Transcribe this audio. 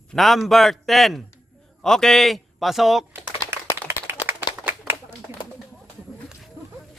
Number 10. Okay, pasok.